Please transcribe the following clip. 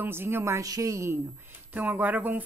Pãozinho mais cheinho. Então, agora vamos